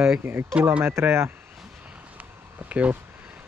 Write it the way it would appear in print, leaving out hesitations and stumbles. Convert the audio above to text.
Kilometrejä. Fuck you.